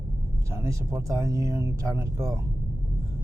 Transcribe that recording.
Sana suportahan niyo yung channel ko.